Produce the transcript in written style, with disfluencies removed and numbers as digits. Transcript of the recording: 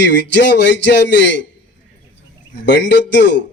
ఈ విద్యా వైద్యాన్ని బండెద్దు.